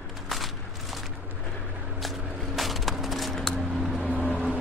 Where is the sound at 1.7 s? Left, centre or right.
Right.